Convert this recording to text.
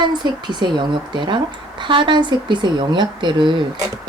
파란색 빛의 영역대랑 파란색 빛의 영역대를